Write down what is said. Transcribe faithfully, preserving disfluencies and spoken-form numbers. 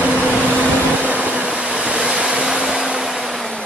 (no speech)